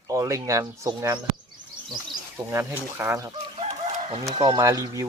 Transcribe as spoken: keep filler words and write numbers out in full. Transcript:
ก็เร่งงานส่งงานนะครับ ส่งงานให้ลูกค้านะครับ วันนี้ก็มารีวิว